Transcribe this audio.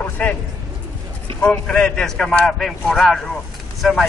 Cum credeți că mai avem curajul să mai